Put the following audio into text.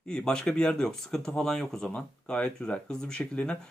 İyi. Başka bir yerde yok. Sıkıntı falan yok o zaman. Gayet güzel. Hızlı bir şekilde iner.